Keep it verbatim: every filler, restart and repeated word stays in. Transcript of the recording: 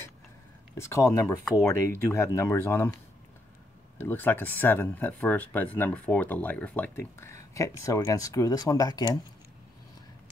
It's called number four. They do have numbers on them. It looks like a seven at first, but it's number four with the light reflecting. Okay, so we're gonna screw this one back in.